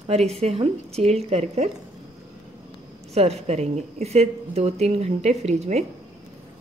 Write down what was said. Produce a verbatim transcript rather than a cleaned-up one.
और इसे हम चिल्ड कर कर सर्व करेंगे। इसे दो तीन घंटे फ्रिज में।